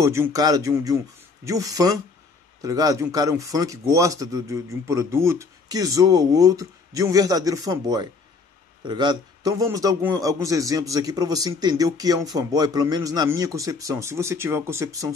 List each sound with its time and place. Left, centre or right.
0.0 s a man's voice: centre